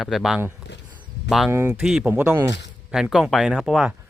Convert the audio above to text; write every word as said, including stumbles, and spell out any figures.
แต่บาง บางที่ผมก็ต้องแพนกล้องไปนะครับ เพราะว่า